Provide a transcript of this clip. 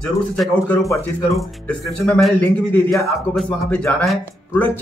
जरूर से चेकआउट करो, परचेज करो। डिस्क्रिप्शन में मैंने लिंक भी दे दिया, आपको बस वहां पे जाना है, प्रोडक्ट।